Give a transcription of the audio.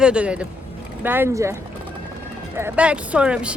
Eve dönelim. Bence. Belki sonra bir şey.